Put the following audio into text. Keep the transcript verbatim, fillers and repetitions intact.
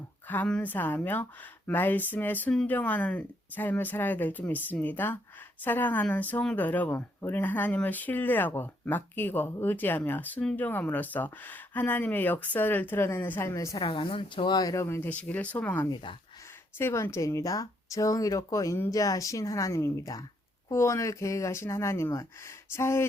감사하며 말씀에 순종하는 삶을 살아야 될 줄 믿습니다. 사랑하는 성도 여러분, 우리는 하나님을 신뢰하고 맡기고 의지하며 순종함으로써 하나님의 역사를 드러내는 삶을 살아가는 저와 여러분이 되시기를 소망합니다. 세 번째입니다. 정의롭고 인자하신 하나님입니다. 구원을 계획하신 하나님은 사회